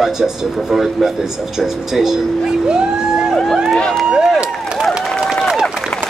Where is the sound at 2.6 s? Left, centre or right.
Centre.